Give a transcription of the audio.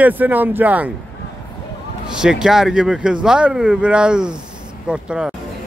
Yesin amcan. Şeker gibi kızlar biraz korkturar.